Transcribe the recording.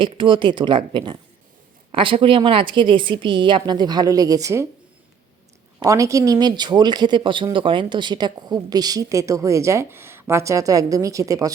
একটুও তেতো লাগবে না। আশা করি আমার আজকের রেসিপি আপনাদের ভালো লেগেছে। অনেকে নিমের ঝোল খেতে পছন্দ করেন, তো সেটা খুব বেশি তেতো হয়ে যায়, বাচ্চারা তো একদমই খেতে পছন্দ।